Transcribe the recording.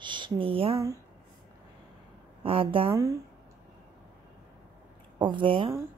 שנייה האדם עובר.